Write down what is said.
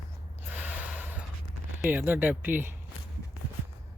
Hey, other deputy.